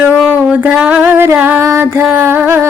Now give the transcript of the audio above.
Radha.